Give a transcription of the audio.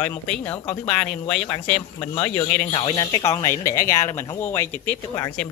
Rồi một tí nữa con thứ ba thì mình quay cho các bạn xem. Mình mới vừa nghe điện thoại nên cái con này nó đẻ ra là mình không có quay trực tiếp cho các bạn xem.